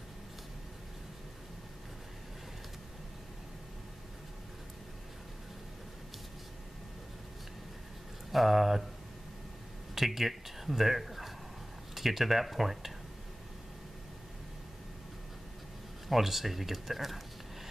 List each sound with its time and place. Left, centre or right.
8.3 s speech: centre
9.9 s speech: centre
16.1 s speech: centre